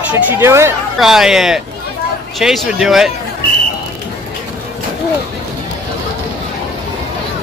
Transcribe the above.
Should she do it? Try it. Chase would do it.